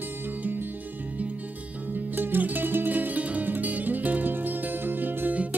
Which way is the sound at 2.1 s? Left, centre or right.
Right.